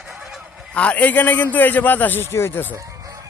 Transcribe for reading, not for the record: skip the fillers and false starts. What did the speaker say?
আর এইখানে কিন্তু এই যে বাধা সৃষ্টি হইতেছে।